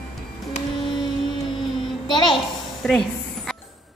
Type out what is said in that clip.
Tres. Tres.